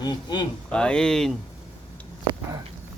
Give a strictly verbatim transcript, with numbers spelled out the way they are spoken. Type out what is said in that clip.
Mm, mm. Kain.